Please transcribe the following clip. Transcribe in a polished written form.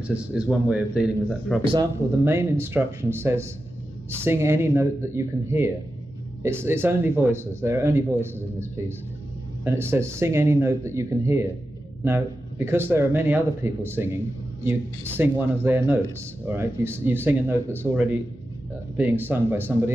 Is one way of dealing with that problem. For example, the main instruction says, sing any note that you can hear. It's only voices, there are only voices in this piece. And it says, sing any note that you can hear. Now, because there are many other people singing, you sing one of their notes, all right? You sing a note that's already being sung by somebody.